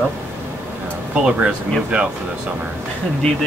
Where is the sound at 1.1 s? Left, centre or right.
Centre.